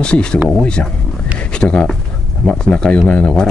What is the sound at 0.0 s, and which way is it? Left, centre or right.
Speech, centre.